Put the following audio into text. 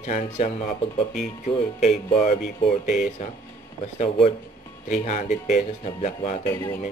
Chance makapagpa-picture kay Barbie Forteza. Basta worth 300 pesos na Blackwater Woman.